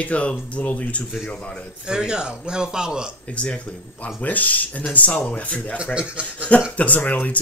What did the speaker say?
A little YouTube video about it. There we go. We'll have a follow-up. Exactly. I Wish and then Salo after that, right? Those are my only two.